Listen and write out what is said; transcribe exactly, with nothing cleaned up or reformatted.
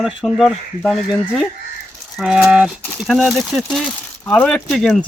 অনেক সুন্দর দামি গেঞ্জি। আর এখানে দেখতেছি আরও একটি গেঞ্জি।